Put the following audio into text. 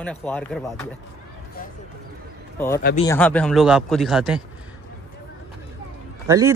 उन्होंने ख्वार करवा दिया। और अभी यहाँ पे हम लोग आपको दिखाते हैं। अली।